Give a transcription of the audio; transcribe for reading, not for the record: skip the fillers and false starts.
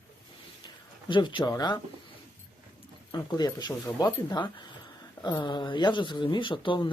Вже вчора, коли я прийшов з роботи, да, я вже зрозумів, що то.